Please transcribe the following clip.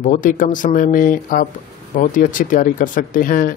बहुत ही कम समय में आप बहुत ही अच्छी तैयारी कर सकते हैं।